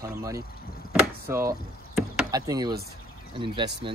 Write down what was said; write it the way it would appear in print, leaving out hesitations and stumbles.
Ton of money. So I think it was an investment.